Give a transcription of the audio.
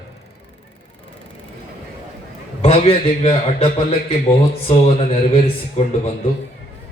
ಭವ್ಯ ದಿವ್ಯ ಅಡ್ಡಪಲ್ಲಕ್ಕಿ ಮಹೋತ್ಸವವನ್ನು ನೆರವೇರಿಸಿಕೊಂಡು ಬಂದು.